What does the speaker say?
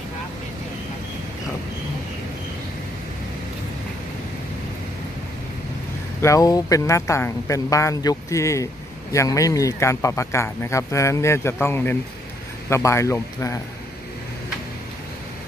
ครับ แล้วเป็นหน้าต่างเป็นบ้านยุคที่ยังไม่มีการปรับอากาศนะครับเพราะฉะนั้นเนี่ยจะต้องเน้น ระบายลมนะฮะ